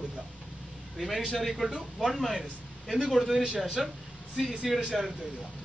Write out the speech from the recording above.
കൊടുക്കുക. Remaining share equal to 1 minus എന്ന് കൊടുത്തതിന് ശേഷം സിയുടെ ഷെയർ എടുത്ത് എഴുതുക.